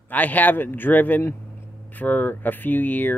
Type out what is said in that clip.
I haven't driven for a few years.